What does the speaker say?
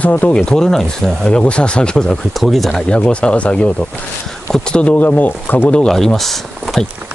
沢峠通れないんですね。矢後沢作業道、峠じゃない、矢後沢作業道。こっちの動画も過去動画あります。はい。